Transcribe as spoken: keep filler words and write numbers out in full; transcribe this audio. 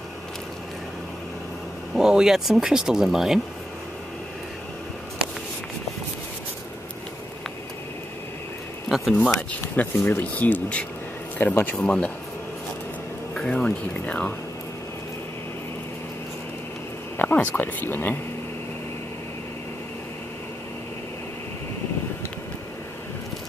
Well, we got some crystals in mine. Nothing much, nothing really huge. Got a bunch of them on the ground here now. That one has quite a few in there.